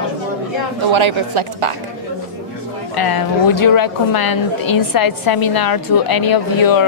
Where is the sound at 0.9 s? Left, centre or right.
Right.